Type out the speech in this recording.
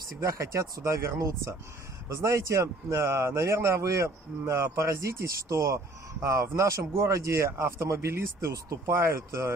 Всегда хотят сюда вернуться. Вы знаете, наверное, вы поразитесь, что в нашем городе автомобилисты уступают.